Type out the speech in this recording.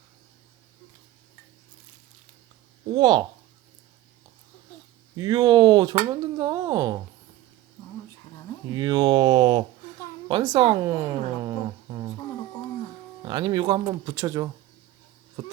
우와. 이야, 잘 만든다. 어, 잘하네. 이야, 완성. 꼭 눌러, 꼭. 손으로 꼭 눌러. 아니면 이거 한번 붙여줘.